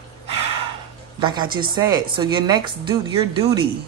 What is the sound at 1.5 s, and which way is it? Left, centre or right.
Speech, right.